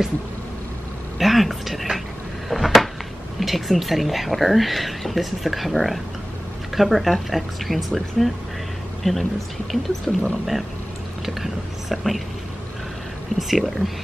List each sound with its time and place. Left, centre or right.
1.2 s speech: centre
2.5 s a sound: centre
3.3 s speech: centre
11.2 s whispering: centre
13.4 s speech: centre